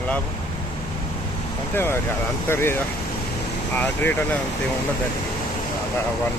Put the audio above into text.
లాభం అంతే మరి. అది అంత హార్ట్ రేట్ అనేది అంత ఏమి ఉండదు దానికి. అలా 1.